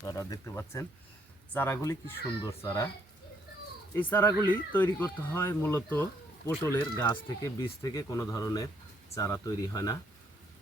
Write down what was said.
আপনারা দেখতে পাচ্ছেন চারাগুলি কি সুন্দর চারা। এই চারাগুলি তৈরি করতে হয় মূলত পটলের গাছ থেকে, বীজ থেকে কোনো ধরনের চারা তৈরি হয় না।